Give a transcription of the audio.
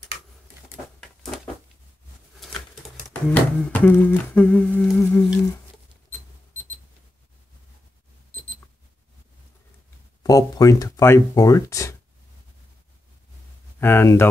4.5 volt and